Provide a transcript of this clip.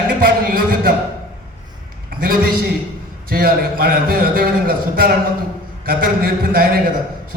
అన్ని పార్టీలు నిలదీద్దాం, నిలదీసి చేయాలి. మన అదేవిధంగా సుద్దాల హనుమంతు గద్దరు నేర్పింది ఆయనే కదా.